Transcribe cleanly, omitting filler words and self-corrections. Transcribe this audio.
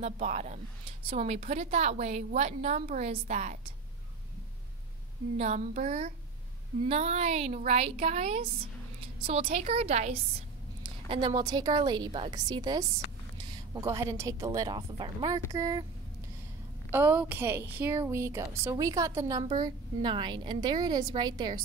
The bottom. So when we put it that way, what number is that? Number 9, right guys? So we'll take our dice and then we'll take our ladybug. See this? We'll go ahead and take the lid off of our marker. Okay, here we go. So we got the number 9, and there it is right there.